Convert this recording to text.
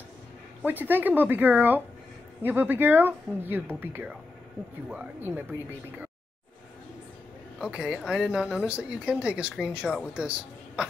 What you thinking, booby girl? You booby girl? You booby girl. You are. You my pretty baby girl. Okay, I did not notice that you can take a screenshot with this.